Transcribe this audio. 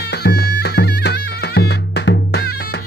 (no speech)